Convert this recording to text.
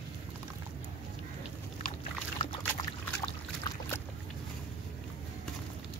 (no speech)